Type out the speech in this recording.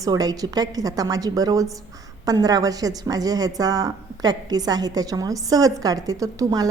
सोडायची प्रॅक्टिस. आता माझी बरोच 15 वर्षाची माझ्या ह्याचा प्रॅक्टिस आहे, त्याच्यामुळे सहज काढते. तर तुम्हाला.